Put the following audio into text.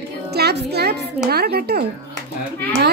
Claps, claps. నారు కట్టు.